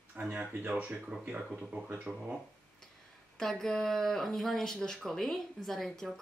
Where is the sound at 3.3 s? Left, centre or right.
Centre.